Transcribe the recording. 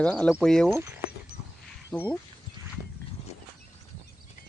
Alé poyébo. Nubu.